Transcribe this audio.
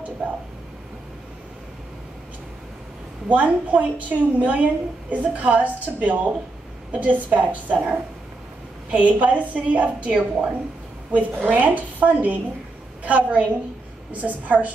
About. 1.2 million is the cost to build the dispatch center, paid by the city of Dearborn, with grant funding covering, this is partial.